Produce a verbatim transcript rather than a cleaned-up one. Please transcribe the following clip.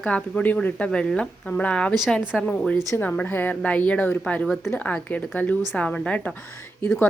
കാപ്പിപ്പൊടിയും കൂടി ഇട്ട വെള്ളം നമ്മൾ ആവശ്യാനുസരണം ഒഴിച്ച് നമ്മുടെ ഹെയർ ഡൈയുടെ ഒരു പരുവത്തിൽ ആക്കിയെടുക്കുക. ലൂസ് ആവണ്ട കേട്ടോ. ഇത്.